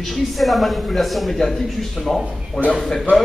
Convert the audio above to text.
C'est la manipulation médiatique, justement. On leur fait peur.